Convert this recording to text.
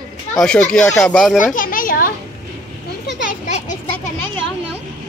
Achou que ia acabar, né? Esse daqui é melhor. Vamos tentar esse daqui é melhor, não?